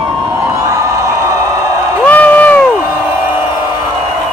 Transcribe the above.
Woo!